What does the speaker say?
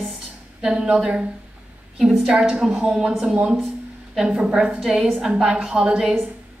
Then another. He would start to come home once a month, then for birthdays and bank holidays.